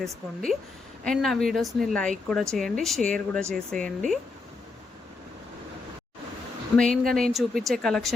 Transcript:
చేసుకోండి. అండ్ నా వీడియోస్ని లైక్ కూడా చేయండి, షేర్ కూడా చేసేయండి. మెయిన్గా నేను చూపించే కలెక్షన్.